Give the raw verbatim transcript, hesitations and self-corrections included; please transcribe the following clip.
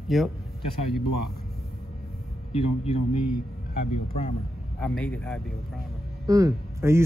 Yep. That's how you block. You don't you don't need high build primer. I made it high build primer. Mm. And you